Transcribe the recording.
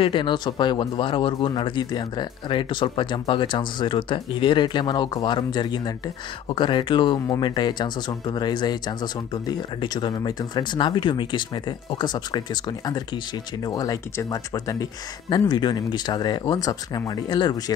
Rate ಏನಾದ್ರು ಸ್ವಲ್ಪ ಒಂದು ವಾರವರೆಗೂ ನಡೆದಿದೆ ಅಂದರೆ ರೇಟು ಸ್ವಲ್ಪ ಜಂಪ್ ಆಗೋ ಚಾನ್ಸಸ್ ಇರುತ್ತೆ. ఇదే రేట్లు ఏమైనా ఒక వారం జరిగిందంటే ఒక రేట్లు మూమెంట్ అయ్యే ఛాన్సెస్ ఉంటుంది, రైజ్ అయ్యే ఛాన్సెస్ ఉంటుంది. రండి చూద్దాం ఏమవుతుంది ఫ్రెండ్స్. నా వీడియో మీకు ఇష్టమైతే ఒక సబ్స్క్రైబ్ చేసుకొని అందరికీ షేర్ చేయండి, ఒక లైక్ ఇచ్చేది మర్చిపోద్దండి. ನನ್ನ ವಿಡಿಯೋ ನಿಮ್ಗೆ ಇಷ್ಟ ಆದರೆ ಒಂದು ಸಬ್ಸ್ಕ್ರೈಬ್ ಮಾಡಿ, ಎಲ್ಲರಿಗೂ ಶೇರ್.